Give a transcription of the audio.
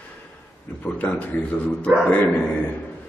L'importante è che sia tutto bene.